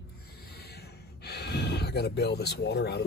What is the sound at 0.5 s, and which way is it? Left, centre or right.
Gasp, left.